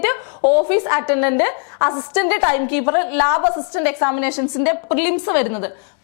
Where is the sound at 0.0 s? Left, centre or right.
Left.